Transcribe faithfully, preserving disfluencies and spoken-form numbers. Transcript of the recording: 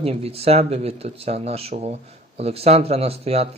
Від себе, від отця нашого Олександра, настоятеля.